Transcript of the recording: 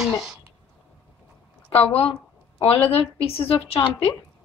Cover all other pieces of Champey.